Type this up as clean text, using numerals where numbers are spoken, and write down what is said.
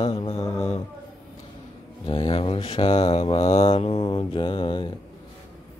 Jaya Vrishabhanu Jaya.